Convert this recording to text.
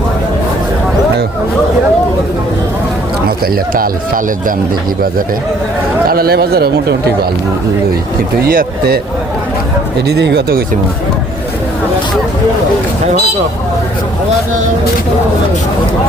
তাহলে তালের দাম দেখি বাজারে। তাহলে বাজারে মোটামুটি ভালোই, কিন্তু ইয়াতে এটি দেখি কত গেছে।